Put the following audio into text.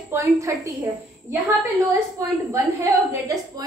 Point 30 है। यहाँ पे लोएस्ट पॉइंट 1 है और ग्रेटेस्ट पॉइंट।